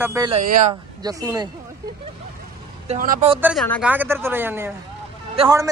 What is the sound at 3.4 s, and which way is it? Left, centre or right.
Speech, centre.